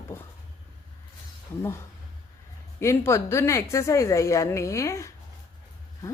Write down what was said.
అమ్మో, ఈయన పొద్దున్నే ఎక్సర్సైజ్ అయ్యి అన్నీ.